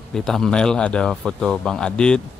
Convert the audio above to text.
Di thumbnail ada foto Bang Adit.